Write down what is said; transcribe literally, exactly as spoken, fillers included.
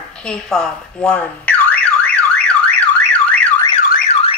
Key fob one.